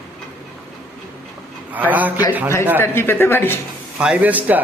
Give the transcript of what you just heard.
5 star কি পেতে পারি? 5 স্টার।